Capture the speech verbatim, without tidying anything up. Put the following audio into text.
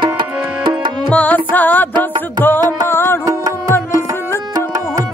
مان سادو سڌو ماڻهو منزل.